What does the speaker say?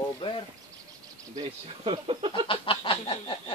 Over. Hindi.